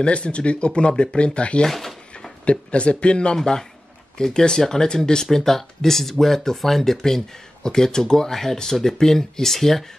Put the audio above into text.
The next thing to do, open up the printer here. There's a pin number. Okay, in case you're connecting this printer, this is where to find the pin, okay, to go ahead. So the pin is here.